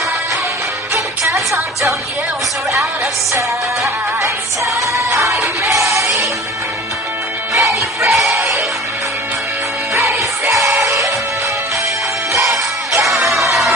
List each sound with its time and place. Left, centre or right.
0.9 s music: right
3.3 s music: right
7.5 s music: right
9.9 s music: right
12.4 s music: right
13.0 s music: centre